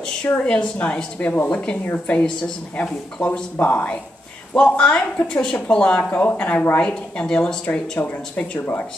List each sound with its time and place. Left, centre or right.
0.4 s a woman's voice: centre
6.0 s a woman's voice: left
8.5 s speech: left